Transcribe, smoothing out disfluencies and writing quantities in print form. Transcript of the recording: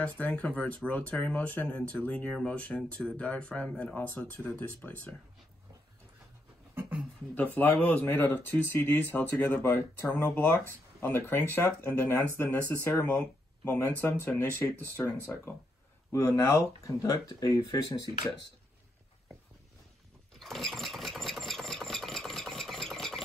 Then converts rotary motion into linear motion to the diaphragm and also to the displacer. The flywheel is made out of two CDs held together by terminal blocks on the crankshaft and then adds the necessary momentum to initiate the Stirling cycle. We will now conduct an efficiency test.